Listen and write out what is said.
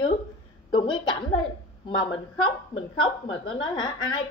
Cùng cái cảnh đấy mà mình khóc mà tôi nói hả, ai.